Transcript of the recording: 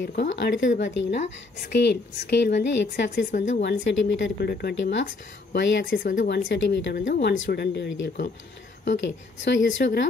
இருக்கும். அடுத்தது பார்த்தீங்கன்னா ஸ்கேல் வந்து எக்ஸ் ஆக்சிஸ் வந்து 1 centimetre equal to 20 marks, Y axis வந்து 1 சென்டிமீட்டர் வந்து 1 ஸ்டூடெண்ட் எழுதியிருக்கோம். Okay, so histogram.